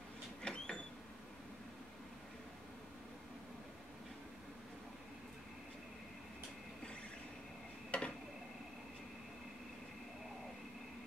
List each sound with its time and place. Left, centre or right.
0.4 s vehicle: centre
7.9 s tick-tock: left